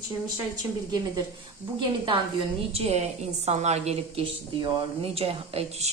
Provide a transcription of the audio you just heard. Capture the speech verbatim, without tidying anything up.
Geçirmişler için bir gemidir. Bu gemiden diyor nice insanlar gelip geçti diyor. Nice e, kişi.